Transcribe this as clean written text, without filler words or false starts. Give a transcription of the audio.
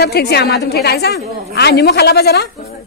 सब ठीक छ, आमा तुम ठीक ठाक छ? आ निमो खाला बजरा।